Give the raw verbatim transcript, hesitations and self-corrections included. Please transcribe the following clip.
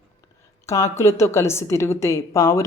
కాకులతో కలిసి తిరిగితే పావురం.